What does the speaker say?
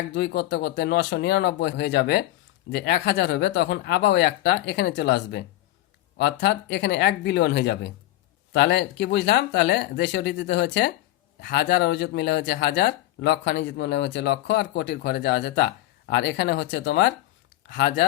2 করতে করতে 999 হয়ে যাবে, যে 1000 হবে, তখন আবার ওই একটা এখানে চলে আসবে, অর্থাৎ এখানে 1 বিলিয়ন হয়ে যাবে। তাহলে কি বুঝলাম? তাহলে দেশীয় রীতিতে হয়েছে হাজার আর অযুত মিলে হচ্ছে হাজার, লক্ষ আর নিযুত মিলে হচ্ছে লক্ষ, আর কোটির ঘরে যা আছে তা। আর এখানে হচ্ছে তোমার হাজার।